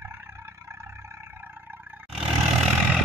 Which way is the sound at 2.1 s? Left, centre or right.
Centre.